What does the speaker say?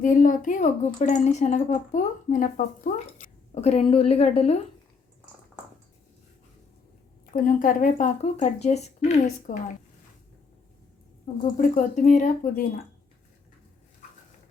దీనిలోకి ఒక గుప్పెడన్ని శనగపప్పు, మినపప్పు, ఒక 2 ఉల్లిగడ్డలు, కొంచెం కరివేపాకు కట్ చేసుకుని వేసుకోవాలి. ఒక గుప్పిడి కొత్తిమీర, పుదీనా.